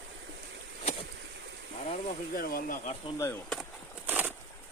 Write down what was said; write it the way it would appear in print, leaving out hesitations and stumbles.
Kararmak üzere vallahi kartonda yok.